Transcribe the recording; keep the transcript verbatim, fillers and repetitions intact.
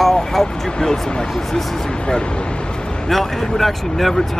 How, how could you build something like this? This is incredible. Now, Ed would actually never tell